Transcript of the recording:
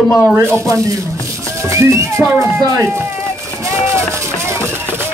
Mari up on these parasites.